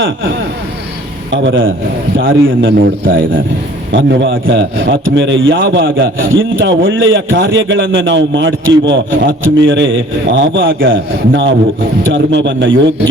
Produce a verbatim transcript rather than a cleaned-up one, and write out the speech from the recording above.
ಅವರ ದಾರಿಯನ್ನ ನೋಡ್ತಾ ಇದ್ದಾರೆ ಅನ್ನುವಾಗ ಆತ್ಮೀಯರೇ, ಯಾವಾಗ ಇಂಥ ಒಳ್ಳೆಯ ಕಾರ್ಯಗಳನ್ನ ನಾವು ಮಾಡ್ತೀವೋ ಆತ್ಮೀಯರೇ, ಆವಾಗ ನಾವು ಧರ್ಮವನ್ನ ಯೋಗ್ಯ.